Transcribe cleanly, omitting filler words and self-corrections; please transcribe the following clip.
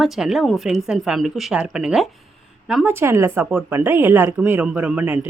சேனலை உங்கள் friends and ஃபேமிலிக்கும் ஷேர் பண்ணுங்கள். நம்ம சேனலை சப்போர்ட் பண்ணுற எல்லாருக்குமே ரொம்ப ரொம்ப நன்றி.